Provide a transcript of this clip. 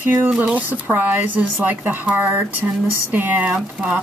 Few little surprises like the heart and the stamp.